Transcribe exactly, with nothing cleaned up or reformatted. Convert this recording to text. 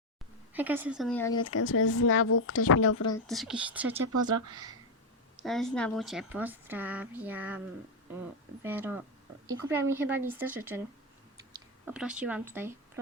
Hejka, z tej strony Oliwietka, sobie znowu ktoś mi dał też jakieś trzecie pozdro. Ale znowu cię pozdrawiam, mm, Wero. I kupiła mi chyba listę życzeń. Poprosiłam tutaj.